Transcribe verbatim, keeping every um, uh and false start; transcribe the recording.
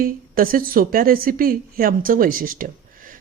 तसेच सोप्या रेसिपी हे आमचं वैशिष्ट्य.